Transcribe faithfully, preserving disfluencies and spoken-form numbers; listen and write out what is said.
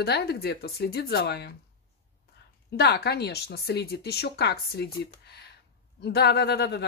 Наблюдает где-то, следит за вами? Да, конечно, следит. Еще как следит. Да, да, да, да, да, да.